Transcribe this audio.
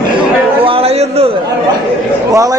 വളയുന്നത്.